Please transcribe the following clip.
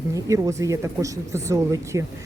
І рози є також в золоті.